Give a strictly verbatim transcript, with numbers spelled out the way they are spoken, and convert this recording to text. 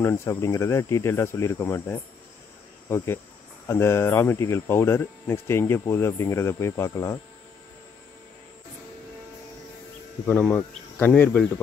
அப்படிங்கிறத டீட்டெயில்டாக சொல்லியிருக்க மாட்டேன். ஓகே, அந்த raw material powder next எங்கே போகுது அப்படிங்கிறத போய் பார்க்கலாம். இப்போ நம்ம கன்வேயர் பெல்ட்.